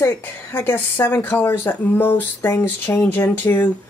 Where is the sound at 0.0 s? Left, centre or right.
Left.